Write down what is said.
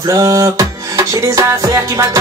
J'ai des affaires qui m'attendent.